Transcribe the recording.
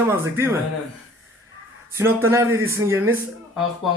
Değil mi? Aynen. Sinop'ta neredeydi sizin yeriniz? Akbank.